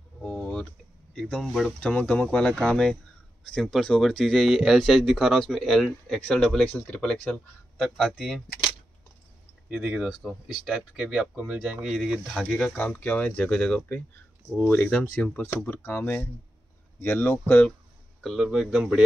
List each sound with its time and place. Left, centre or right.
0.2 s a sound: centre
1.2 s speech: centre
6.6 s speech: left
7.0 s speech: centre
9.7 s speech: centre
12.5 s speech: centre
15.3 s speech: left
18.2 s speech: centre